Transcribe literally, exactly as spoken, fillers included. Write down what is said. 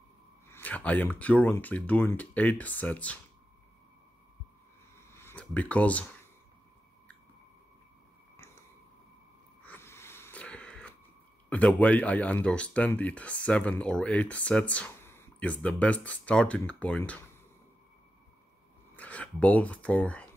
I am currently doing eight sets because the way I understand it, seven or eight sets is the best starting point, both for